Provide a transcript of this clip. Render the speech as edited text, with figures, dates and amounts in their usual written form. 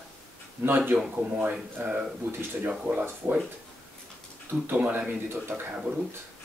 Nagyon komoly buddhista gyakorlat folyt. Tudtommal nem indítottak háborút.